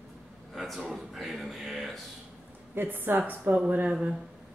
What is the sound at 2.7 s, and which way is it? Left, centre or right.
A woman's voice, right.